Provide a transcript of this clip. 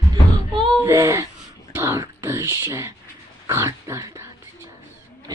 Ve parkta işe kartları dağıtacağız.